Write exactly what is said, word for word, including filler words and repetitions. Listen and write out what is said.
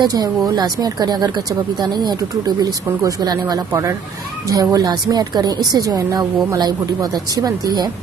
जो है वो लाजमी ऐड करें। अगर कच्चा पपीता नहीं है तो to table spoon गोश्त गलाने वाला पाउडर जो है वो लाजमी ऐड करें। इससे जो है ना वो मलाई बोटी बहुत अच्छी बनती है।